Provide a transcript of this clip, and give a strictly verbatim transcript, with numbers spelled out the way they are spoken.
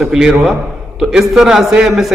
Clear हुआ। तो इस तरह से एम एस।